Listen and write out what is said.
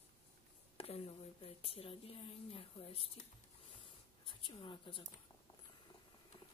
Prendo quei pezzi là di legna, questi. Facciamo la casa qua.